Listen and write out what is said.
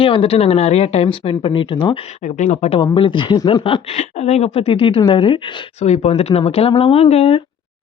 வந்துட்டு நாங்கள் நிறைய டைம் ஸ்பெண்ட் பண்ணிட்டு இருந்தோம். அதுக்கப்புறம் எங்கள் அப்பாட்ட வம்பிழுத்துட்டு இருந்தோம். அதான் எங்கள் அப்பா திட்டிகிட்டு இருந்தார். ஸோ இப்போ வந்துட்டு நம்ம கிளம்பலாம் வாங்க.